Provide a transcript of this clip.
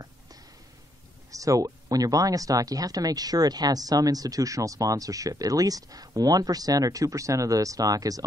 So when you're buying a stock, you have to make sure it has some institutional sponsorship. At least 1% or 2% of the stock is